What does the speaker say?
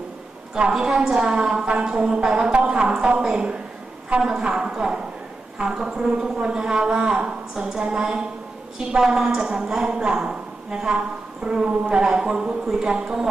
ก่อนที่ท่านจะฟันธงลงไปว่าต้องทำต้องเป็นท่านมาถามก่อน ถามกับครูทุกคนนะคะว่าสนใจไหมคิดว่าน่าจะทำได้หรือเปล่านะคะ ครูหลายๆคนพูดคุยกันก็ม